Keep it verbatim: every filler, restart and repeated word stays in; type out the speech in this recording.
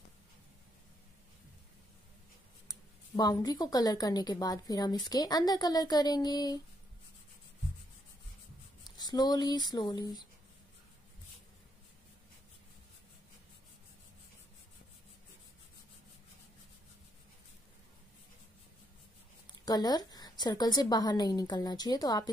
Boundary को colour करने के बाद फिर हम इसके अंदर कलर करेंगे। Slowly slowly. Colour circle से बाहर नहीं निकलना चाहिए, तो आप।